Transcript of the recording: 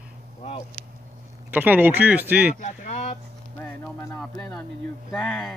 Wow. Attention, gros cul, c'ti. La trappe. Ben non, mais en plein dans le milieu. Bang!